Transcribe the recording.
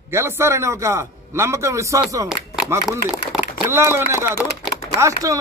గెలుస్తారనే ఒక నమ్మకం, విశ్వాసం మాకుంది. జిల్లాలోనే కాదు రాష్ట్రంలో.